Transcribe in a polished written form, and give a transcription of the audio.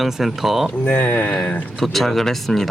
센터 네. 도착을 했습니다.